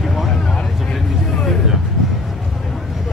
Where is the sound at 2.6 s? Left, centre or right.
Centre.